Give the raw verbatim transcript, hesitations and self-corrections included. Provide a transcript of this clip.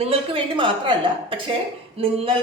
നിങ്ങൾക്ക് വേണ്ടി മാത്രമല്ല, പക്ഷേ നിങ്ങൾ.